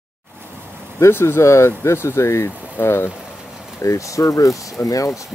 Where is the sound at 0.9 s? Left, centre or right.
Left.